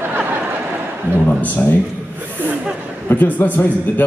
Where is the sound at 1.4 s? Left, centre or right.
Left.